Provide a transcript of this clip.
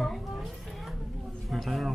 Mình thấy không?